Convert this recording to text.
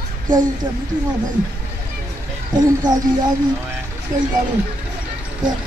कई ते मीटिंग हो गई, प्रियंका जी આવી, કઈ દાડો.